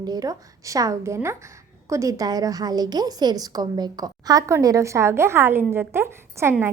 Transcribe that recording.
ಇರೋ ಶಾವಿಗೆನ ಕುದೀತಾ ಇರೋ ಹಾಲಿಗೆ ಸೇರಿಸ್ಕೊಬೇಕು. ಹಾಕ್ಕೊಂಡಿರೋ ಶಾವಿಗೆ ಹಾಲಿನ ಜೊತೆ ಚೆನ್ನಾಗಿ.